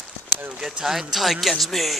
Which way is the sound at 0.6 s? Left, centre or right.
Centre.